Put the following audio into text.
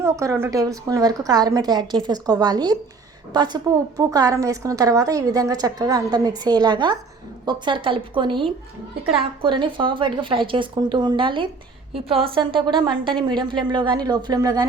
ఒక 2 టేబుల్ స్పూన్ల వరకు కారం అయితే యాడ్ చేసేసుకోవాలి. పసుపు, ఉప్పు, కారం వేసుకున్న తర్వాత ఈ విధంగా చక్కగా అంతా మిక్స్ అయ్యేలాగా ఒకసారి కలుపుకొని ఇక్కడ ఆకుకూరని పర్ఫెక్ట్గా ఫ్రై చేసుకుంటూ ఉండాలి. ఈ ప్రాసెస్ అంతా కూడా మంటని మీడియం ఫ్లేమ్లో కానీ లో ఫ్లేమ్లో కానీ.